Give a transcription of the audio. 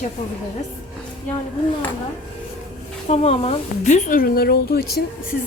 Yapabiliriz. Yani bunlarla tamamen düz ürünler olduğu için siz